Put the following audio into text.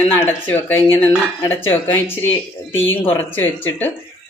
ഒന്ന് അടച്ച് വെക്കാം. ഇങ്ങനെ ഒന്ന് അടച്ച് വെക്കാം. ഇച്ചിരി തീയും കുറച്ച് വെച്ചിട്ട്.